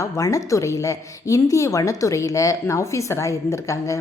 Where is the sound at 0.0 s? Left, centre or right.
Left.